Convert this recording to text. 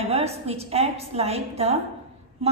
Fibers which acts like the